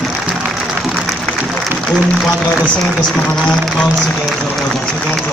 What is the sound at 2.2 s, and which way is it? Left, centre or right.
Speech, centre.